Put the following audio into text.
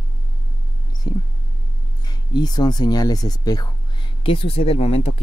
¿Sí? Y son señales espejo. ¿Qué sucede el momento que